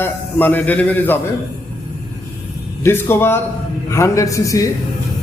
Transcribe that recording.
মানে ডেলিভারি যাবে। Discover 100 CC।